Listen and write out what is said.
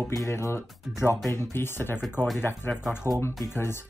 Little drop-in piece that I've recorded after I've got home because